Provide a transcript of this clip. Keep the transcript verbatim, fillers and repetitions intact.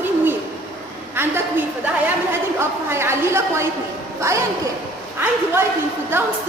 Weir، عندك weir، فده هيعمل heading up، فهيعلي لك Y اتنين. فايا كان عندي Y اتنين في ال down.